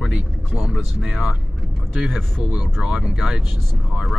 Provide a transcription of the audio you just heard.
20 kilometres an hour. I do have four-wheel drive engaged, it's in high.